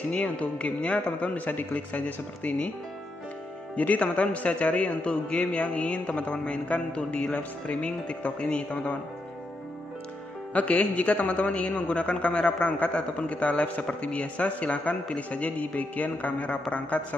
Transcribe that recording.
Sini untuk gamenya teman-teman bisa diklik saja seperti ini. Jadi teman-teman bisa cari untuk game yang ingin teman-teman mainkan untuk di live streaming TikTok ini teman-teman. Oke, jika teman-teman ingin menggunakan kamera perangkat ataupun kita live seperti biasa, silahkan pilih saja di bagian kamera perangkat.